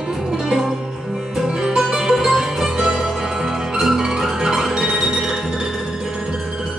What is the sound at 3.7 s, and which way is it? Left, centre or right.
Music, centre.